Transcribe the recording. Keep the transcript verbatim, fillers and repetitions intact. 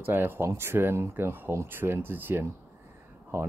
在黄圈跟红圈之间。好。